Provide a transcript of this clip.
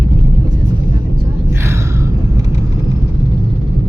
మూసేసుకుందా.